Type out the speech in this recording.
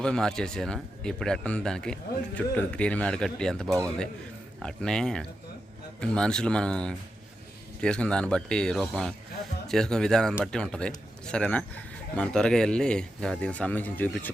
మార్చేసాను. ఇప్పుడు ఎట్టుంది దానికి చుట్టూ గ్రీన్ మేడ కట్టి ఎంత బాగుంది. అట్నే మనుషులు మనం చేసుకున్న దాన్ని బట్టి, రూపం చేసుకునే విధానాన్ని బట్టి ఉంటుంది. సరేనా? మనం త్వరగా వెళ్ళి దీనికి సంబంధించి చూపించు.